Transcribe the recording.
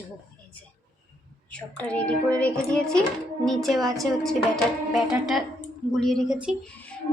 এই যে সবটা রেডি করে রেখে দিয়েছি। নিচেও আছে হচ্ছে ব্যাটারটা গুলিয়ে রেখেছি।